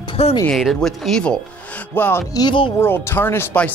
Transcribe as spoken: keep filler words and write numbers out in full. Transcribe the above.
permeated with evil. While an evil world tarnished by